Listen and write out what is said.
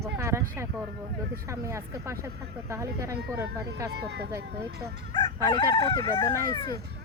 কার আশা করবো? যদি স্বামী আজকে পাশে থাকতো তাহলে কি আর আমি পরের বাড়ি কাজ করতে যাইতে হইতো? তাহলে কি আর প্রতিবেদন আইছি?